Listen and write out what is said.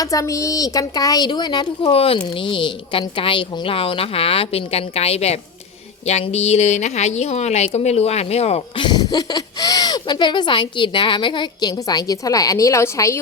จะมีกรรไกรด้วยนะทุกคนนี่กรรไกรของเรานะคะ เป็นกรรไกรแบบ อย่างดีเลยนะคะ ยี่ห้ออะไรก็ไม่รู้อ่านไม่ออก มันเป็นภาษาอังกฤษนะคะ ไม่ค่อยเก่งภาษาอังกฤษเท่าไหร่ อันนี้เราใช้